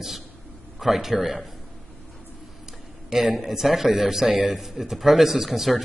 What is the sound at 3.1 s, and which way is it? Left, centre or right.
A man's voice, centre.